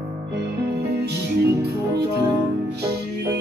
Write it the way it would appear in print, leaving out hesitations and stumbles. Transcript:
무심코 당신.